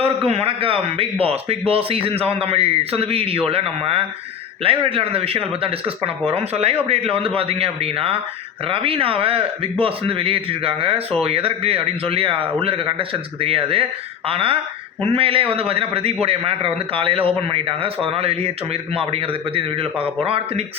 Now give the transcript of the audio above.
எல்லோருக்கும் வணக்கம். Bigg Boss season 7 Tamil. So இந்த வீடியோவில் நம்ம லைவ் அப்டேட்டில் நடந்த விஷயங்கள் பற்றி தான் டிஸ்கஸ் பண்ண போகிறோம். ஸோ லைவ் அப்டேட்டில் வந்து பார்த்தீங்க அப்படின்னா ரவீனாவை பிக் பாஸ் வந்து வெளியேற்றிருக்காங்க. ஸோ எதற்கு அப்படின்னு சொல்லி உள்ள இருக்க கண்டஸ்டன்ஸ்க்கு தெரியாது. ஆனால் உண்மையிலே வந்து பார்த்தீங்கன்னா பிரதீப்போடைய மேட்டரை வந்து காலையில் ஓப்பன் பண்ணிட்டாங்க. ஸோ அதனால் வெளியேற்றம் இருக்குமா அப்படிங்கிறத பற்றி இந்த வீடியோவில் பார்க்க போகிறோம். அடுத்து.